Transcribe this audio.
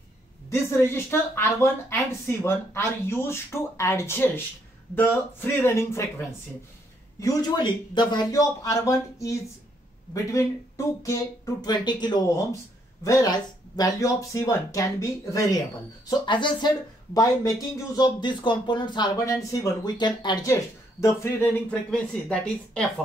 This resistor R1 and C1 are used to adjust the free running frequency. Usually the value of R1 is between 2K to 20 kilo ohms, whereas value of C1 can be variable. So as I said, by making use of these components R1 and C1, we can adjust the free running frequency, that is F.